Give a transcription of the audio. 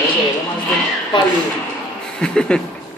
Se ve lo más de pálido.